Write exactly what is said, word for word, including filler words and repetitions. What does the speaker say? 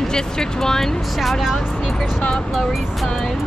District one, shout out sneaker shop, Lower East Side.